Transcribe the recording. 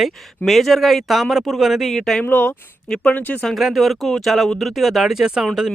మేజర్గా ఈ తామర పురుగు అనేది ఈ టైంలో ఇప్పటి నుంచి సంక్రాంతి వరకు చాలా ఉధృతిగా దాడి చేస్తూ ఉంటుంది.